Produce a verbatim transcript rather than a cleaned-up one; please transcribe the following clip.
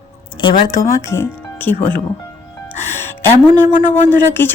এবার তোমাকে কি বলবো, এমন এমনও বন্ধুরা কিছু।